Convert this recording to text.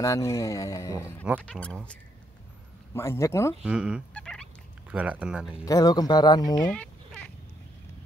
Nani. Ngek ngono. Manyek ngono? Heeh. Galak tenan iki. Kae lho kembaranmu.